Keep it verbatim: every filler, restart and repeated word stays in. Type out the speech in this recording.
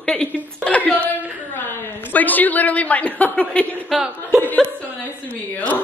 Wait. Oh my god, I'm crying. Like she literally might not wake up. It's so nice to meet you.